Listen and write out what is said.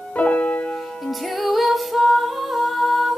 And who will fall?